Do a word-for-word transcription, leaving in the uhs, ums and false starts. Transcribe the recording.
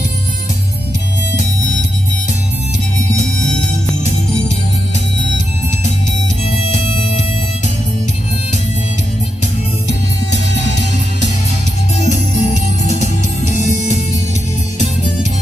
(no speech)